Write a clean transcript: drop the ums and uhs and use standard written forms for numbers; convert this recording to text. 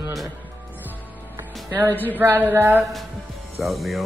Now that you brought it up. It's out in the